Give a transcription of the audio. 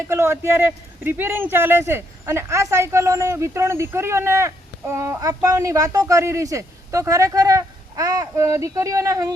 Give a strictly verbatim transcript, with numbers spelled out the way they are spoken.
સાયકલો અત્યારે રિપેરિંગ ચાલે છે અને આ સાયકલોનું વિતરણ દીકરીઓને અ, આપવાની વાતો કરી રહી છે, તો ખરેખર આ અ, દીકરીઓના.